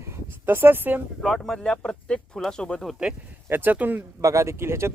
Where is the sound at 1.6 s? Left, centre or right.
Centre.